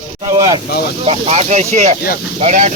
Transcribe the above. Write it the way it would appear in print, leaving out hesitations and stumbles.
58, 880, 8.5.